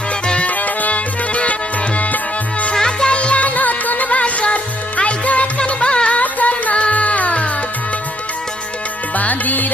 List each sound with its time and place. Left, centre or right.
0.3 s music: left
2.7 s music: centre
3.1 s music: left
9.1 s music: left